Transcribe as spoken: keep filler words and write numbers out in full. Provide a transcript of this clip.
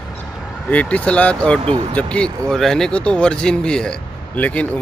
एटिसलात और डू, जबकि रहने को तो वर्जिन भी है, लेकिन।